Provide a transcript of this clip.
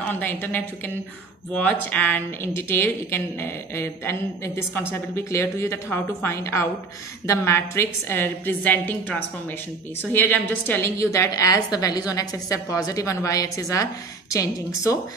On the internet you can watch, and in detail you can and this concept will be clear to you that how to find out the matrix representing transformation P. So here I'm just telling you that as the values on x-axis are positive and y-axis are changing. So